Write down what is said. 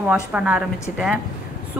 Wash பண்ண ஆரம்பிச்சிட்டேன்.